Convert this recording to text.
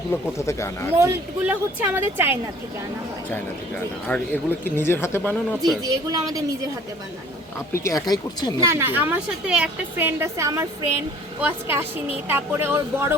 এগুলো কোথা থেকে আনা? মোল্ডগুলো হচ্ছে আমাদের চায়না থেকে আনা হয়। চায়না থেকে আনা। আর এগুলো কি নিজের হাতে বানানো আপনার? জি জি, এগুলো আমাদের নিজের হাতে বানানো। আপনি কি একাই করছেন নাকি? না না, আমার সাথে একটা ফ্রেন্ড আছে, আমার ফ্রেন্ড, ও আজকে আসেনি। তারপরে ওর বড়